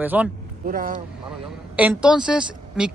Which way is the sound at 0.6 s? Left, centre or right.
Right.